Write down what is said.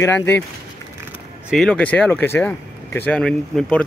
Grande. Sí, lo que sea, lo que sea, lo que sea, no importa.